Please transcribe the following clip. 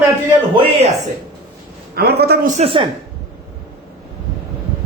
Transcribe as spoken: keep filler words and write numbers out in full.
Material হয়েই আছে। আমার কথা বুঝতেছেন?